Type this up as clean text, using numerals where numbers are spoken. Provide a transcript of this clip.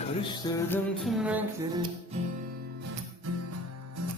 Karıştırdım tüm renkleri.